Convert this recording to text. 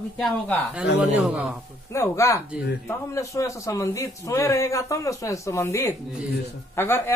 क्या होगा? L1 होगा वहाँ पर। नहीं होगा। जी। तो हमने स्वयं से संबंधित, स्वयं रहेगा तब ना स्वयं से संबंधित। जी। अगर।